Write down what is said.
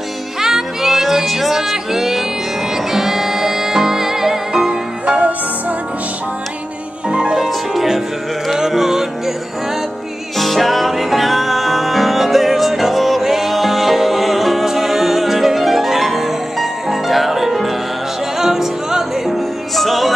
Happy days are here again. The sun is shining. All together. Come on, get happy. Shouting now, there's no one to take your hand. Doubt it now. Shout hallelujah. So.